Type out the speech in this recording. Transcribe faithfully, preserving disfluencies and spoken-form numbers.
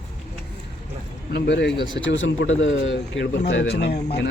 Madam, ಬೇರೆ ಈಗ ಸಚಿವ ಸಂಪುಟದ ಕೇಳಿ ಬರ್ತಾ ಇದೆ ಮೇಡಮ್.